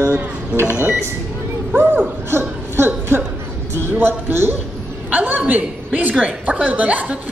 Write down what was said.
Legs? Woo! Hey, Pip, do you like Bee? I love Bee. Bee's great. Okay, then stick.